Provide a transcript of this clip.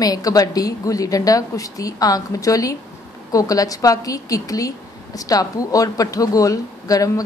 में कबड्डी, गुल्ली डंडा, कुश्ती, आंख मचोली, कोकला छपाकी, किकली, स्टापू और पट्ठो गोल गरम।